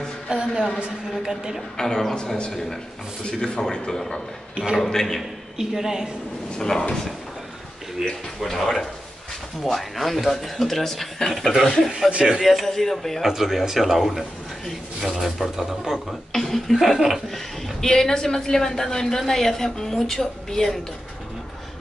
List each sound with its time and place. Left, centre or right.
0.3 s a sound: centre
1.3 s a woman's voice: centre
1.8 s a woman's voice: centre
2.1 s a man's voice: left
4.7 s a woman's voice: centre
5.6 s a woman's voice: centre
6.6 s a woman's voice: centre
8.0 s a woman's voice: centre
12.2 s a woman's voice: centre
12.6 s a woman's voice: centre
13.2 s speech: centre
16.3 s a woman's voice: centre
16.7 s speech: centre
17.3 s a woman's voice: centre